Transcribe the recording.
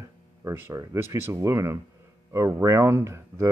or sorry, this piece of aluminum around